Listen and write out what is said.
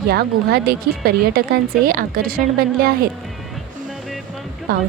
या गुहा देखील पर्यटकांचे आकर्षण बनल्या आहेत.